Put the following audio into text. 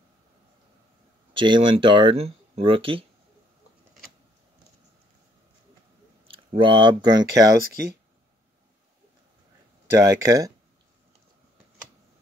Jaelon Darden, rookie. Rob Gronkowski, die cut.